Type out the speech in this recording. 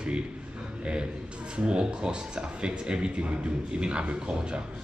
Trade. Fuel costs affect everything we do, even agriculture.